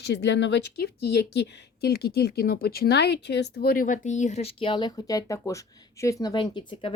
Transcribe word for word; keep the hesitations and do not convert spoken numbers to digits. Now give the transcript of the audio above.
Для новачків, ті, які тільки-тільки но починають створювати іграшки, але хочуть також щось новеньке, цікаве.